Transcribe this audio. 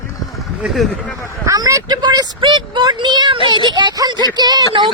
আমরা একটু পরে স্পিড বোট নিয়ে আমরা এখান থেকে।